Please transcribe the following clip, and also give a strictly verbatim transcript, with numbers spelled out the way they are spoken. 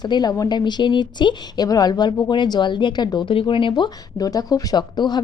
সাথেই লবণটা মিশিয়ে নিচ্ছি। এবার অল্প অল্প করে জল দিয়ে একটা ডো তৈরি করে নেব। ডোটা খুব শক্তও হবে।